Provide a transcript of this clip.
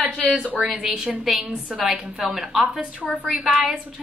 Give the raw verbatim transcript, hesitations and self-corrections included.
Touches, organization things so that I can film an office tour for you guys, which